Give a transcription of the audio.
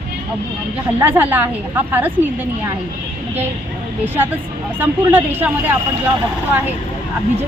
म्हणजे हल्ला झाला आहे, हा फारच निंदनीय आहे. म्हणजे देशातच, संपूर्ण देशामध्ये आपण जेव्हा बघतो आहे.